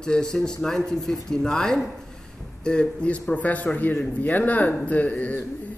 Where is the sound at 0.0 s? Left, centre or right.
Centre.